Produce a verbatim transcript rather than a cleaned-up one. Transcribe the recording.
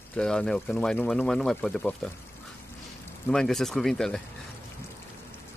Aneu, că nu mai, nu mai, nu mai, nu mai pot de poftă. Nu mai îmi găsesc cuvintele.